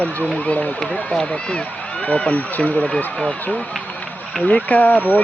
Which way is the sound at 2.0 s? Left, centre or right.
Left.